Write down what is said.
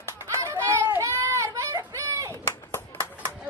Way to be!